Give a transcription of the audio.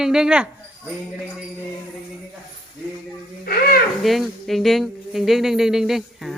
ดึง ดึง ดึง ดึง ดึง ดึง ดึง ดึง ดึง ดึง ดึง ดึง ดึง ดึง ดึง ดึง